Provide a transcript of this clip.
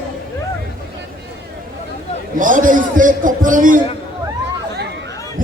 మాట ఇస్తే తప్పనని.